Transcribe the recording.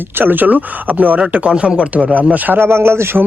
চালু চালু আপনি অর্ডারটা কনফার্ম করতে পারবেন। আমরা সারা বাংলাদেশ হোম।